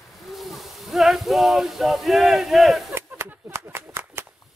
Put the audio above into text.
Żegnaj za wieniec!